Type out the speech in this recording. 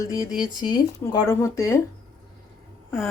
দিয়ে দিয়েছি গরম হতে।